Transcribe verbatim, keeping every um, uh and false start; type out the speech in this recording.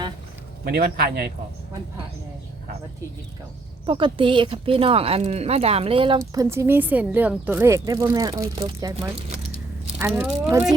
วันนี้วันพระใหญ่พอ วันพระไง ครับ วันที่ยี่สิบเก้า ปกติค่ะพี่น้องอันมาดามเล่เราเพิ่นสิมีเส้นเรื่องตัวเลขได้บ่แม่นโอ้ยตกใจหมด อันเพิ่นสิ